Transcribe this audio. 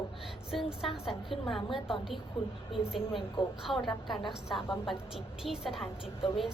ซึ่งสร้างสรรค์ขึ้นมาเมื่อตอนที่คุณวินเซนต์ แวนโกะเข้ารับการรักษาบำบัดจิตที่สถานจิตเวช